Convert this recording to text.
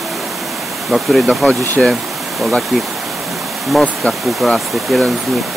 Do której dochodzi się po takich mostkach półkolastych. Jeden z nich